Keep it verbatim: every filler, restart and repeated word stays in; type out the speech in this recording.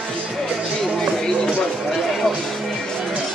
Cheese, nigga, eighty bucks.